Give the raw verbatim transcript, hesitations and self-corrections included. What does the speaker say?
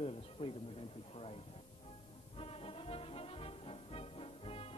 Service Freedom of Entry Parade.